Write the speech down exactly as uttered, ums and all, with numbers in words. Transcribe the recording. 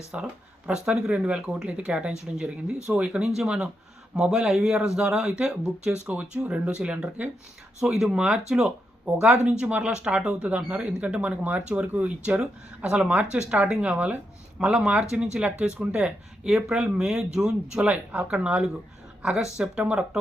ఇస్తారు. ప్రస్తుతానికి రెండు వేల కోట్లు అయితే కేటాయించడం జరిగింది. సో ఇక నుంచి మనం మొబైల్ ఐవీఆర్ఎస్ ద్వారా అయితే బుక్ చేసుకోవచ్చు రెండో సిలిండర్కి. సో ఇది మార్చిలో ఉగాది నుంచి మరలా స్టార్ట్ అవుతుంది అంటున్నారు. ఎందుకంటే మనకు మార్చి వరకు ఇచ్చారు. అసలు మార్చి స్టార్టింగ్ కావాలి. మళ్ళీ మార్చి నుంచి లెక్కేసుకుంటే ఏప్రిల్, మే, జూన్, జూలై అక్కడ నాలుగు, August, September, October.